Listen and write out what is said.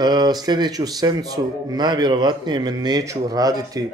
Sljedeću sedmicu najvjerovatnije me neću raditi.